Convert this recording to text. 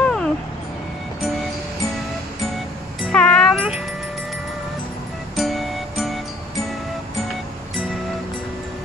ม ทำ